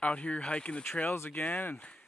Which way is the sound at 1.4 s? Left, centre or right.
Left.